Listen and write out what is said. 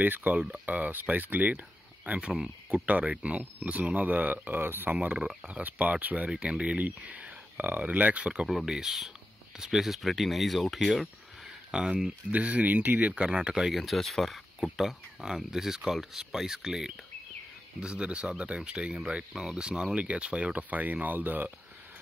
Place called Spice Glade. I'm from Kutta right now. This is one of the summer spots where you can really relax for a couple of days. This place is pretty nice out here, and this is in interior Karnataka. You can search for Kutta, and this is called Spice Glade. This is the resort that I'm staying in right now. This normally gets 5 out of 5 in all the